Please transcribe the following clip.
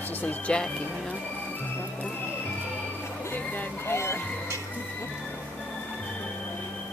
She sees Jackie, yeah. He doesn't care.